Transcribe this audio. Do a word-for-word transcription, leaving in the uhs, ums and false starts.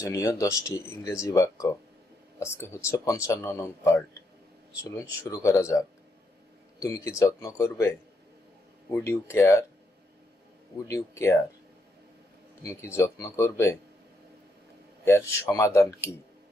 প্রয়োজনীয় দশটি ইংরেজি বাক্য। আজকে হচ্ছে পঞ্চান্ন নং পার্ট। চলুন শুরু করা যাক। তুমি কি যত্ন করবে? Would you care? Would you care? তুমি কি যত্ন করবে? এর সমাধান কি?